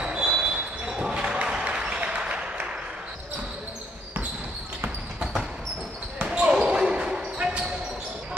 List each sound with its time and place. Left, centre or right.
0.0 s basketball bounce: centre
1.2 s music: centre
6.2 s basketball bounce: centre